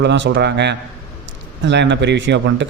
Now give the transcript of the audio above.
தான் சொல்கிறாங்க, இதெல்லாம் என்ன பெரிய விஷயம் அப்படின்ட்டு.